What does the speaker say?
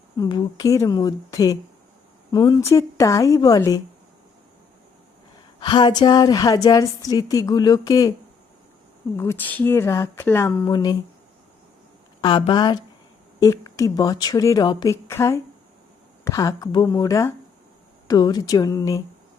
বুকের মধ্যে, মন যে তাই বলে। হাজার হাজার স্মৃতিগুলোকে গুছিয়ে রাখলাম মনে, আবার একটি বছরের অপেক্ষায় থাকবো মোরা তোর জন্যে।